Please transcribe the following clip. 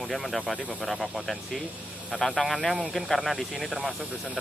Kemudian mendapati beberapa potensi. Nah, tantangannya mungkin karena di sini termasuk dusun.